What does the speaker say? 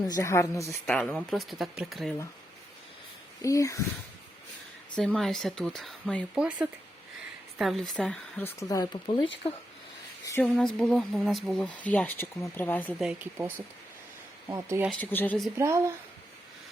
Вже гарно застелила, просто так прикрила. І займаюся тут. Мию посуд, ставлю все, розкладаю по поличках, що в нас було, бо в нас було в ящику, ми привезли деякий посуд. От, то ящик вже розібрала.